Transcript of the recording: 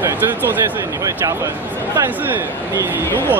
对，就是做这些事情你会加分。但是你如果